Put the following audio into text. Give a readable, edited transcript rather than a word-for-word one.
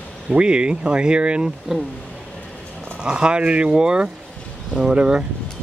We are here in Haridwar, or whatever.